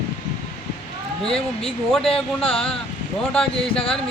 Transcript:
మేము మీకు ఓటేయకుండా నోటాకి వేసినా కానీ.